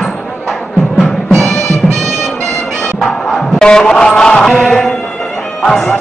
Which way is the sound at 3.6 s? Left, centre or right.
Centre.